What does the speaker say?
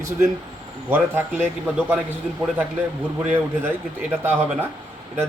কিছুদিন ঘরে থাকলে কিংবা দোকানে কিছুদিন পড়ে থাকলে ভুরভুরিয়ে উঠে যায়, কিন্তু এটা তা হবে না। এটা।